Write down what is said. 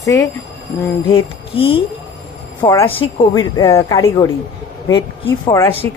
সে ভেটকি ফরাসি কবির কারিগরি, ভেটকি ফরাসি।